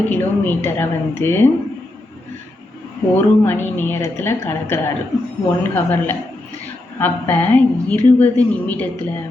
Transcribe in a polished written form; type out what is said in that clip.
கிலோமீட்டரை வந்து ஒரு மணி நேரத்தில் கடக்கிறாரு, 1 ஹவரில். அப்போ 20 நிமிடத்தில்.